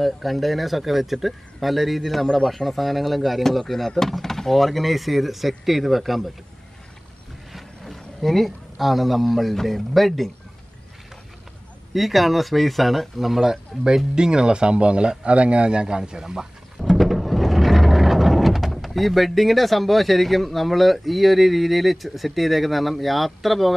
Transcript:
കണ്ടെയ്നേഴ്സൊക്കെ വെച്ചിട്ട് നല്ല രീതിയിൽ നമ്മുടെ ഭക്ഷണ സാധനങ്ങളും കാര്യങ്ങളൊക്കെ ഇതിനകത്ത് ഓർഗനൈസ് ചെയ്ത് സെറ്റ് ചെയ്ത് വെക്കാൻ പറ്റും. ഇനി ആണ് നമ്മളുടെ ബെഡിങ്. ഈ കാണുന്ന സ്പേസാണ് നമ്മുടെ ബെഡിങ്ങിനുള്ള സംഭവങ്ങൾ. അതെങ്ങനെയാണ് ഞാൻ കാണിച്ചു തരാം. ബാ. ഈ ബെഡിങ്ങിന്റെ സംഭവം ശരിക്കും നമ്മൾ ഈ ഒരു രീതിയിൽ സെറ്റ് ചെയ്തേക്കുന്ന കാരണം യാത്ര പോകാൻ.